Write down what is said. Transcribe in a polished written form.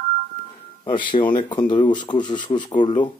আর সে অনেকক্ষণ ধরে উসখুস উসখুস করলো।